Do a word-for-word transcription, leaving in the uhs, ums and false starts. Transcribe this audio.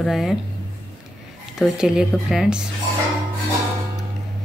रहा है। तो चलिए फ्रेंड्स।